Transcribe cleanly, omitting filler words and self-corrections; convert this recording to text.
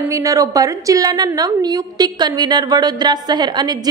કન્વીનરો, ભરૂચ જિલ્લાના નવનિયુક્તિ કન્વીનર, વડોદરા શહેર અને